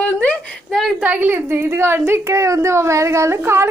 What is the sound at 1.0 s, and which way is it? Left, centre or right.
A woman's voice, right.